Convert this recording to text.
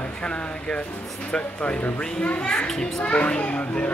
I kinda got stuck by the rain. It keeps pouring out there.